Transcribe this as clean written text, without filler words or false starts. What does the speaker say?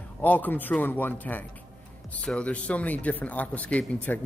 All come true in one tank. So there's so many different aquascaping techniques.